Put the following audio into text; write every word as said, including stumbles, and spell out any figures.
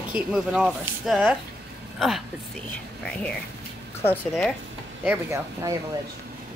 Keep moving all of our stuff. Oh, let's see, right here. Closer there. There we go. Now you have a ledge.